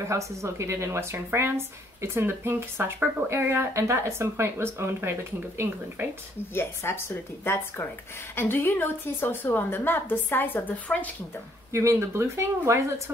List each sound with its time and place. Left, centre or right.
0.0 s speech: right
6.5 s a woman's voice: left
11.7 s speech: right